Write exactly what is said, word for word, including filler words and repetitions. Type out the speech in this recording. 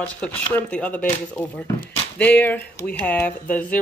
Cooked shrimp. The other bag is over there. We have the zero.